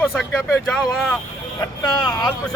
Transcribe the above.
संख्या पे जहाँ वहाँ घटना अल्प।